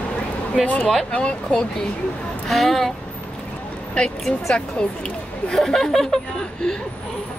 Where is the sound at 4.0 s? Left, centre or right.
Left.